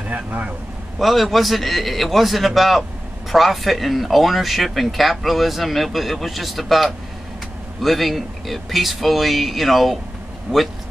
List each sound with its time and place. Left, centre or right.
0.1 s speech: right
0.9 s speech: centre